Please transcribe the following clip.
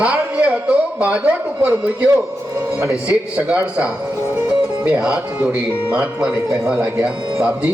થાળ જે હતો બાજોટ ઉપર મૂક્યો અને શેઠ સગાળશા બે હાથ જોડી મહાત્માને કહેવા લાગ્યા, બાપજી.